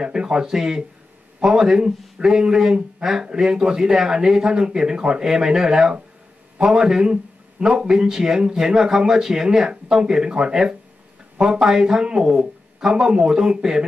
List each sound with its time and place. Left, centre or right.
0.0 s speech: centre